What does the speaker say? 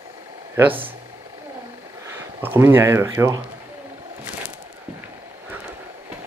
Yes? Akkor mindjárt jövök, jó?